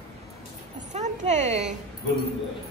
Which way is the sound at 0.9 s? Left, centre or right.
Right.